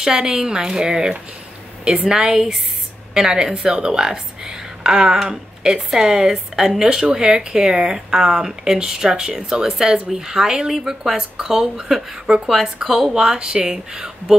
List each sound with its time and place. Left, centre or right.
0.0 s speech: centre